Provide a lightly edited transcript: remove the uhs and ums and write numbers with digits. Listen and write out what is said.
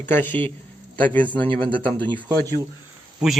Kasi, tak więc no nie będę tam do nich wchodził. Później